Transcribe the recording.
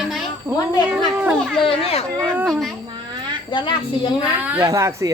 เหมือนเด็กหัดพูดเลยเนี่ย อย่าลากเสียงนะ อย่าลากเสียง